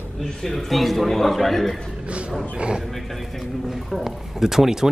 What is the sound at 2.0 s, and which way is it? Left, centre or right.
Wild animals, right.